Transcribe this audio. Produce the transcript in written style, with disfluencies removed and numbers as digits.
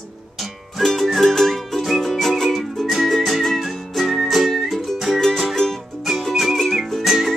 (no speech)